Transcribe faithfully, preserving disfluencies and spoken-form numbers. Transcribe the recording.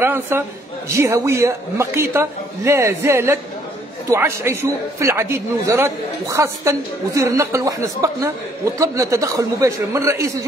فرنسا جهوية مقيتة لا زالت تعشعش في العديد من الوزارات، وخاصة وزير النقل، وإحنا سبقنا وطلبنا تدخل مباشر من رئيس.